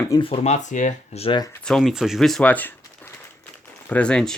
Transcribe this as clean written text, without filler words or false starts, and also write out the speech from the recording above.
Informację, że chcą mi coś wysłać w prezencie.